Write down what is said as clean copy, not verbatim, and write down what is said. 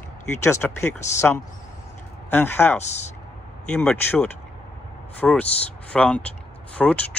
You just pick some unhealthy, immature fruits from fruit.